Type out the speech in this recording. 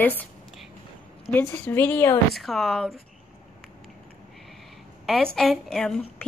This video is called SFMP